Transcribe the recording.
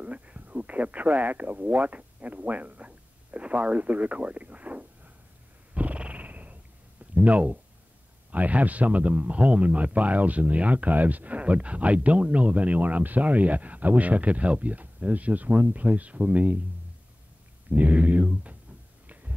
Who kept track of what and when, as far as the recordings? No. I have some of them home in my files in the archives, but I don't know of anyone. I'm sorry. I wish I could help you. There's just one place for me, near you.